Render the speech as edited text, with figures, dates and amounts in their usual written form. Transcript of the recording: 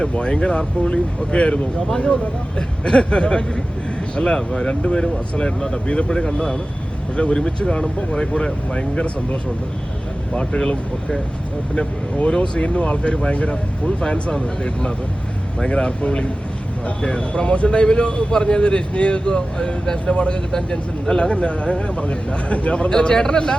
ഭയങ്കര ആർപ്പുവിളിയും ഒക്കെ ആയിരുന്നു. അല്ല, രണ്ടുപേരും അസലായിട്ടുണ്ട്. ഡബ് ചെയ്തപ്പോഴേ കണ്ടതാണ്. പക്ഷെ ഒരുമിച്ച് കാണുമ്പോൾ കുറെ കൂടെ ഭയങ്കര സന്തോഷമുണ്ട്. പാട്ടുകളും ഒക്കെ, പിന്നെ ഓരോ സീനിനും ആൾക്കാർ ഭയങ്കര ഫുൾ ഫാൻസാണ് തിയേറ്ററിനകത്ത്. ഭയങ്കര ആർപ്പുവിളിയും ഒക്കെയാണ്. പ്രൊമോഷൻ ടൈമിൽ പറഞ്ഞത് രശ്മി നാഷണൽ അവാർഡൊക്കെ കിട്ടാൻ ചാൻസ് ഉണ്ട്. അല്ല, അങ്ങനെ അങ്ങനെ പറഞ്ഞിട്ടില്ല. ഞാൻ പറഞ്ഞ ചേട്ടനല്ല.